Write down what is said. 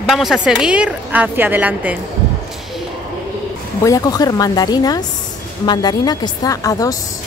Vamos a seguir hacia adelante. Voy a coger mandarinas, mandarina que está a 2